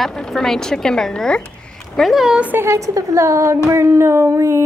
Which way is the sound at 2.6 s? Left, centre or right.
Right.